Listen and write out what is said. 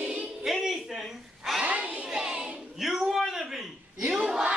Anything. Anything. You want to be. You.